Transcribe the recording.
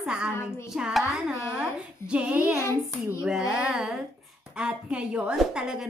Sa aming channel, JNC Wealth. At ngayon, talaga